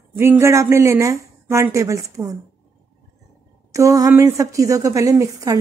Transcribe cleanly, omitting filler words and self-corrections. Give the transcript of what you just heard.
Vinegar आपने लेना है 1 टेबलस्पून। तो हम इन सब चीज़ों को पहले मिक्स कर।